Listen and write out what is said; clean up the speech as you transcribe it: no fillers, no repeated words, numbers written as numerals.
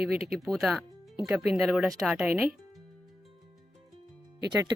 వీటికి పూత ఇంకా పిందెలు కూడా స్టార్ట్ అయినాయి. ఈ చెట్టు.